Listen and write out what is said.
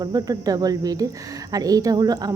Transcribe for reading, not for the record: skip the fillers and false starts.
পারবে, ওটা ডাবল বেডের। আর এইটা হলো।